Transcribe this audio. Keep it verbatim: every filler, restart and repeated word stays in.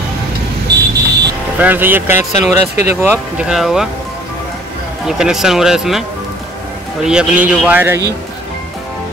तो फ्रेंड्स ये कनेक्शन हो रहा है इसके, देखो आप दिख रहा होगा ये कनेक्शन हो रहा है इसमें। और ये अपनी जो वायर हैगी।